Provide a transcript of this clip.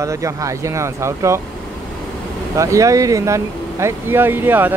就将海星啊操作。1210咱，1216。